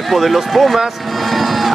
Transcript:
De los Pumas.